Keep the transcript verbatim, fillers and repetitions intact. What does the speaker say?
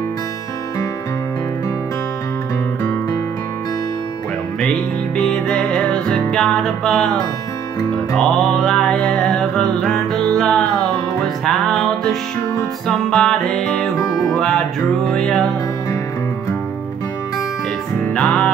Well, maybe there's a God above, but all I ever learned to love was how to shoot somebody who outdrew ya. It's not.